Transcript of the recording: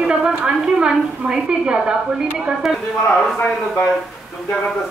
आपण आणखी माहिती घ्या दापोलीने कसं. तुम्ही मला हळू सांगितलं बाहेर तुमच्याकडचं.